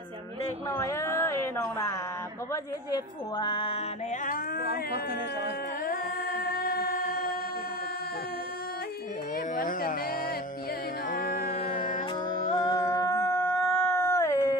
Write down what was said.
Đếc ꞌnọi ơi, ꞌnọng đa ꞌcọ báu ꞌdệt ꞌdệt phua ꞌnị ải ơi. Buôn căn đé ꞌpi ơi ꞌnọ. Ôi,